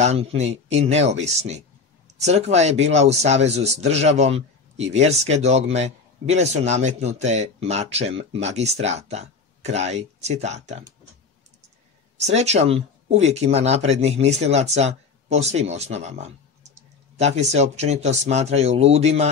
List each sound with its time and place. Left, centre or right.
0.0 s speech: right
12.3 s speech: right